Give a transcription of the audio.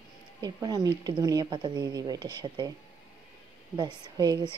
এরপর আমি একটু ধনিয়া পাতা দিয়ে দিব এটার সাথে। ব্যাস হয়ে গেছে।